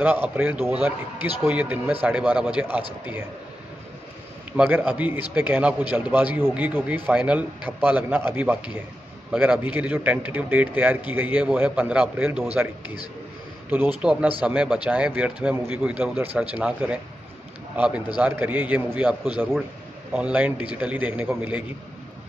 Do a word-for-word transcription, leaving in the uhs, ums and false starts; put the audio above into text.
अप्रैल दो हज़ार इक्कीस को ये दिन में साढ़े बारह बजे आ सकती है। मगर अभी इस पे कहना कुछ जल्दबाजी होगी क्योंकि फ़ाइनल ठप्पा लगना अभी बाकी है। मगर अभी के लिए जो टेंटेटिव डेट तैयार की गई है वो है पंद्रह अप्रैल दो हज़ार इक्कीस। तो दोस्तों अपना समय बचाएं, व्यर्थ में मूवी को इधर उधर सर्च ना करें, आप इंतज़ार करिए, ये मूवी आपको ज़रूर ऑनलाइन डिजिटली देखने को मिलेगी।